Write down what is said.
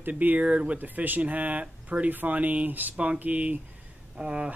The beard with the fishing hat, pretty funny, spunky.